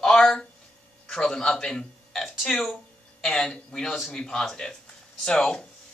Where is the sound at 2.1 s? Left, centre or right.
Centre.